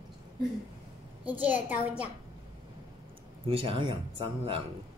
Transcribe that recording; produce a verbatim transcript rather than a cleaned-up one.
你记得都养。你们想要养蟑螂？